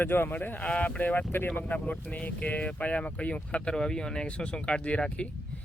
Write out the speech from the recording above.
જોવા મળે. આ આપણે વાત કરીએ મગના પ્લોટની કે પાયામાં કયું ખાતર વાવ્યું અને શું શું કાળજી રાખી.